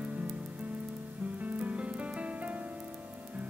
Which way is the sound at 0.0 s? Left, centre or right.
Right.